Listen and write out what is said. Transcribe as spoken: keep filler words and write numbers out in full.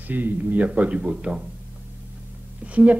S'il n'y a pas du beau temps. S'il n'y a